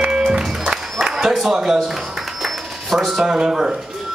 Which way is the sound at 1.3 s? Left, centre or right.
Centre.